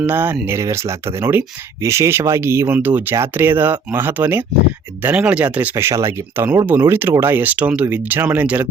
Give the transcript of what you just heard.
ನೆರವೇರಿಸಲಾಗ್ತದೆ. ನೋಡಿ, ವಿಶೇಷವಾಗಿ ಈ ಒಂದು ಜಾತ್ರೆಯ ಮಹತ್ವನೇ ದನಗಳ ಜಾತ್ರೆ ಸ್ಪೆಷಲ್ ಆಗಿ ತಾವು ನೋಡಿದ್ರು ಕೂಡ ಎಷ್ಟೊಂದು ವಿಜೃಂಭಣೆ.